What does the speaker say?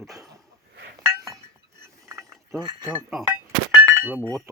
Так. А, забув. От.